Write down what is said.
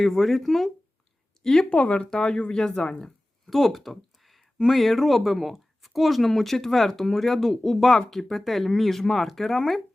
Виворітну і повертаю в'язання. Тобто ми робимо в кожному четвертому ряду убавки петель між маркерами.